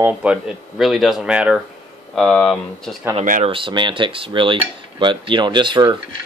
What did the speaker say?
But it really doesn't matter. Just kind of a matter of semantics, really. But, you know, just for